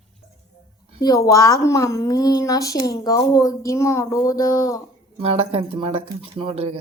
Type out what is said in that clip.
ಯಾವಾಗ ಮಮ್ಮಿ ನಾ ಶೇಂಗಾ ಹೋಳ್ಗಿ ಮಾಡೋದು? ಮಾಡಕಂತಿ ಮಾಡಕಂತಿ ನೋಡ್ರಿ ಈಗ.